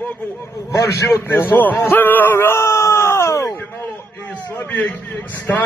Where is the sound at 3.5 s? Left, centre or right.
Left.